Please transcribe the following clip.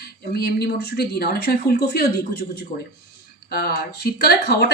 আমি এমনি মটরশুঁটি দিই না, অনেক সময় ফুলকপিও দিই কুচি কুচি করে। আর শীতকালে খাওয়াটা।